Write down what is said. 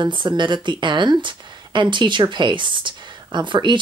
Submit at the end, and teacher paste. For each